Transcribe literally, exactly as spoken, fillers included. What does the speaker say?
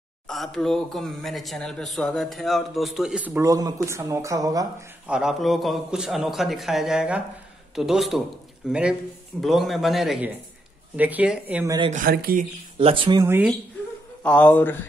आप लोगों को मेरे चैनल पे स्वागत है। और दोस्तों इस ब्लॉग में कुछ अनोखा होगा और आप लोगों को कुछ अनोखा दिखाया जाएगा। तो दोस्तों मेरे ब्लॉग में बने रहिए। देखिए ये मेरे घर की लक्ष्मी हुई और।